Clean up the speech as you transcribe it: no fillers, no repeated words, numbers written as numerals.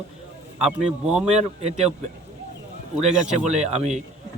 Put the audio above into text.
আপনি বোমের এতে উড়ে গেছে বলে আমি।